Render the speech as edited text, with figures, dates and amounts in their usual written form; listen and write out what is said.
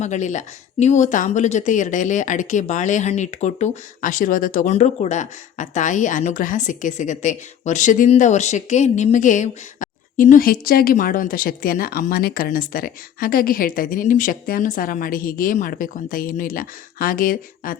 ನಿಯಮಗಳಿಲ್ಲ. ನೀವು ತಾಂಬೂಲ ಜೊತೆ ಎರಡೆಲೆ ಅಡಿಕೆ ಬಾಳೆಹಣ್ಣು ಇಟ್ಕೊಟ್ಟು ಆಶೀರ್ವಾದ ತೊಗೊಂಡ್ರೂ ಕೂಡ ಆ ತಾಯಿ ಅನುಗ್ರಹ ಸಿಕ್ಕೇ ಸಿಗುತ್ತೆ. ವರ್ಷದಿಂದ ವರ್ಷಕ್ಕೆ ನಿಮಗೆ ಇನ್ನೂ ಹೆಚ್ಚಾಗಿ ಮಾಡುವಂಥ ಶಕ್ತಿಯನ್ನು ಅಮ್ಮನೇ ಕರುಣಿಸ್ತಾರೆ. ಹಾಗಾಗಿ ಹೇಳ್ತಾ ಇದ್ದೀನಿ, ನಿಮ್ಮ ಶಕ್ತಿಯಾನುಸಾರ ಮಾಡಿ, ಹೀಗೇ ಮಾಡಬೇಕು ಅಂತ ಏನೂ ಇಲ್ಲ. ಹಾಗೆ.